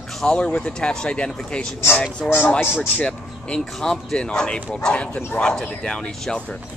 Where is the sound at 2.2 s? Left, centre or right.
Centre.